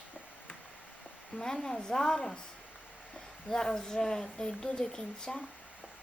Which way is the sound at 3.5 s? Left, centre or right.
Centre.